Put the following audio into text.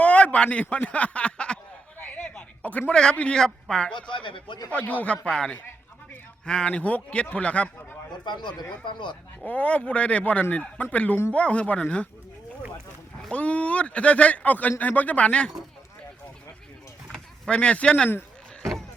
ย บาดนี้มัน เอาขึ้นบ่ได้ครับ อีหลีครับ ปลา ปลดซอยไป ไปปลดอยู่ ก็อยู่ครับปลานี่ ห้านี่หกเจ็ดพุ่นละครับ ปลดฟังโลด ไปปลดฟังโลด โอ้ ผู้ใดได้บ่นั่นนี่ มันเป็นหลุมบ่ เฮ้ย บ่นั่นเหรอ ปื๊ด ใช่ๆ เอาให้เบิ่งจักบาทเนี่ย ไปแม่เซียนนั่น